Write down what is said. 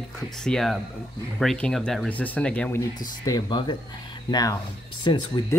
See a breaking of that resistance. Again, we need to stay above it. Now, since we did